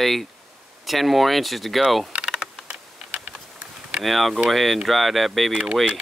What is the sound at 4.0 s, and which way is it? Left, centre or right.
Speech, centre.